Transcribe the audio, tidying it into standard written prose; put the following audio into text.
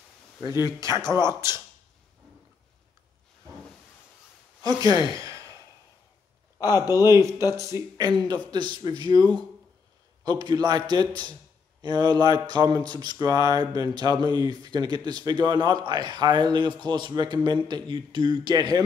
Ready, Kakarot? Okay. I believe that's the end of this review. Hope you liked it. You know, like, comment, subscribe, and tell me if you're going to get this figure or not. I highly, of course, recommend that you do get him.